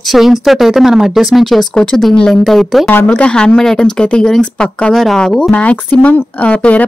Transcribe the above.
Chains తోటి అయితే మనం అడ్జస్ట్మెంట్ చేసుకోవచ్చు దీని లెంత్ అయితే. నార్మల్ గా హ్యాండ్ మేడ్ ఐటమ్స్ కి అయితే ఇయర్ రింగ్స్ పక్కాగా రావు. Maximum pair up.